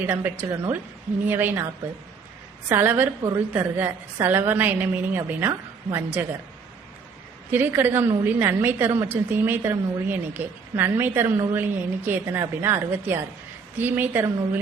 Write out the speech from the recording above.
இடம்பெற்றுள்ள நூல் இனியவை 40. சலவர் பொருள் தருக. சலவர்னா என்ன மீனிங் அப்படின்னா வஞ்சகர். திரிகடுகம் நூலில் நன்மை தரும் மற்றும் தீமை தரும் நூலின் எண்ணிக்கை. நன்மை தரும் நூல்களின் எண்ணிக்கை எத்தனை அப்படின்னா 66. தீமை தரும் நூல்களின்